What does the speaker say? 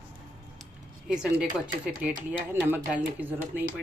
इस अंडे को अच्छे से फेंट लिया है, नमक डालने की ज़रूरत नहीं पड़ी।